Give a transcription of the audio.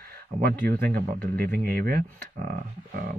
What do you think about the living area?